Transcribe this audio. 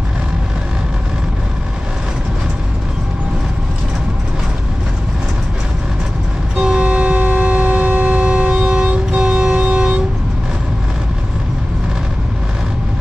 (no speech)